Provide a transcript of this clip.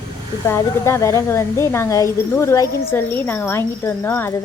இப்போ அதுக்கு தான் விறகு வந்து நாங்கள் இது 100 ரூபாய்க்குன்னு சொல்லி நாங்கள் வாங்கிட்டு வந்தோம். அதை.